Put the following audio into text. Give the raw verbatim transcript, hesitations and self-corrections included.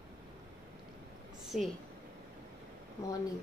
See, morning.